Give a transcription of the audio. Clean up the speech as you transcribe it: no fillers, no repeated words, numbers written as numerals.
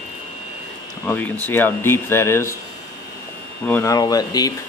I don't know if you can see how deep that is. Really not all that deep.